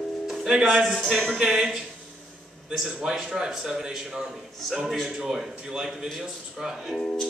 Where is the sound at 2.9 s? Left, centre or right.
Centre.